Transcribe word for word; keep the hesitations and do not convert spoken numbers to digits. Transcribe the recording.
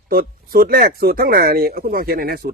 ตัวสูตรแรกสูตรทั้งหน้านี่เอาคุณพ่อเขียนหน่อยนะสูตร